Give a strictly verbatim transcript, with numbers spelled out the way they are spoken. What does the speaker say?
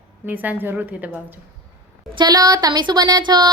નિશાન જરૂરથી દબાવજો. ચલો, તમે શું બન્યા છો?